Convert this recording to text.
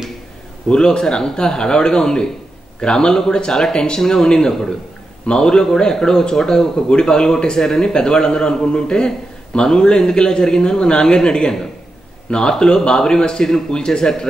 ఊర్లో ఒకసారి అంతా హడావుడిగా ఉంది. గ్రామాల్లో కూడా చాలా టెన్షన్గా ఉండింది అప్పుడు. మా ఊర్లో కూడా ఎక్కడో ఒక చోట ఒక గుడి పగలగొట్టేశారని పెద్దవాళ్ళందరూ అనుకుంటుంటే మన ఊళ్ళో ఎందుకు ఇలా జరిగిందని మా నాన్నగారిని అడిగాను. నార్త్లో బాబరీ మసీదుని కూల్చేశారు.